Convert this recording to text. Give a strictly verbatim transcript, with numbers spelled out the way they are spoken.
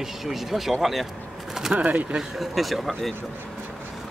就一条小花脸，一条小小花脸一条。